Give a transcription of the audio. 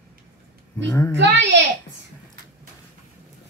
We got it!